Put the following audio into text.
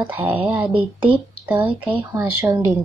Có thể đi tiếp tới cái Hoa Sơn Điền.